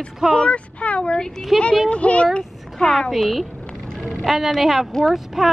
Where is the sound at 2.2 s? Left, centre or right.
Left.